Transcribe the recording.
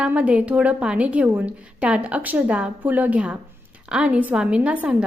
त्यामध्ये थोडं पाणी घेऊन त्यात अक्षदा फुलं घ्या आणि स्वामींना सांगा.